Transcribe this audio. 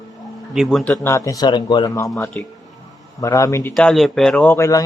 Di buntot natin sa saranggola, mga kamatik. Maraming detalye pero okay lang.